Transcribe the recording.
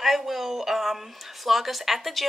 I will vlog us at the gym.